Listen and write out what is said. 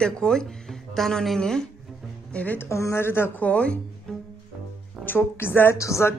De koy. Danoneni. Evet, onları da koy. Çok güzel tuzak.